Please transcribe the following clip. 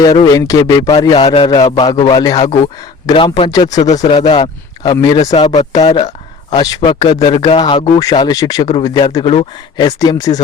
NK Bepari, RR Bagawale ಹಾಗೂ ಗ್ರಾಮ ಪಂಚಾಯತ್ ಸದಸ್ಯರಾದ ಮೀರಸಾಬ್ ಅತ್ತಾರ್, ಅಶ್ಫಕ್ ದರ್ಗಾ ಹಾಗೂ ಶಾಲೆ ಶಿಕ್ಷಕರು, ವಿದ್ಯಾರ್ಥಿಗಳು, ಎಸ್ಡಿಎಂಸಿ.